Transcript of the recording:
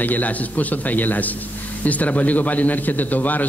Να γελάσεις, πόσο θα γελάσεις; Ύστερα από λίγο πάλι να έρχεται το βάρος.